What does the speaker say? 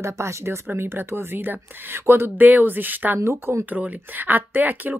Da parte de Deus para mim e para a tua vida. Quando Deus está no controle, até aquilo